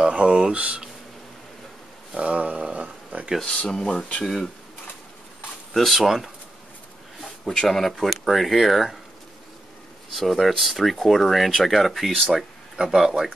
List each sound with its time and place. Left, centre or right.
0.0 s speech: right
2.1 s a sound: right
3.4 s speech: centre
5.7 s speech: centre
7.2 s speech: centre
10.1 s speech: centre
12.7 s speech: centre